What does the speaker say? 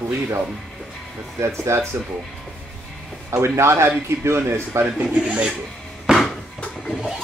Believe, Elton. That's that simple. I would not have you keep doing this if I didn't think you could make it.